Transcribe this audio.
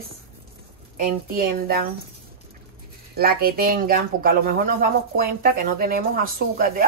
Entiendan la que tengan, porque a lo mejor nos damos cuenta que no tenemos azúcar, de